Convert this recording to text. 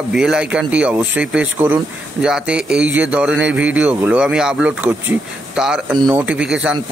Bell আইকনটি অবশ্যই press করুন, যাতে এই যে ধরনের ভিডিওগুলো আমি আপলোড করছি তার নোটিফিকেশান।